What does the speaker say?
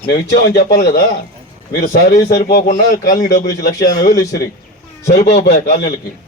మేము ఇచ్చామని చెప్పాలి కదా. మీరు సరిపోకుండా కాలనీ డబ్బులు ఇచ్చి 1,80,000 ఇచ్చిరి, సరిపోకపోయా కాలనీలకి.